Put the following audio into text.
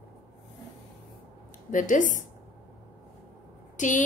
That is T.